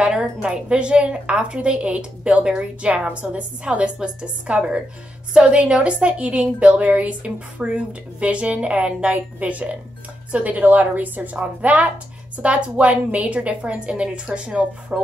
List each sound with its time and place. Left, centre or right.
0.0 s a woman's voice: centre